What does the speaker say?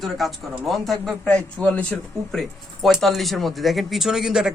ভিতরে কাজ করা, লং থাকবে প্রায় 44-এর উপরে, 45-এর মধ্যে। দেখেন পিছনে কিন্তু একটা।